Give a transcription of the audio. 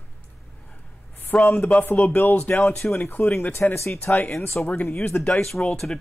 From the Buffalo Bills down to and including the Tennessee Titans. So we're going to use the dice roll to